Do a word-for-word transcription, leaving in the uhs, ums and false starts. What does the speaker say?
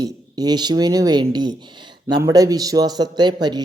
യേശുവിനു വേണ്ടി നമ്മുടെ വിശ്വാസത്തെ പരീ.